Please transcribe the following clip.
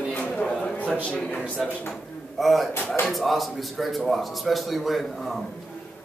Clutching interception. It's awesome. It's great to watch, especially when.